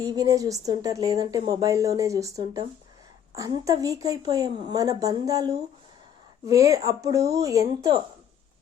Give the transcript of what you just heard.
టీవీనే చూస్తుంటారు, లేదంటే మొబైల్లోనే చూస్తుంటాం. అంత వీక్ అయిపోయాం. మన బంధాలు అప్పుడు ఎంతో.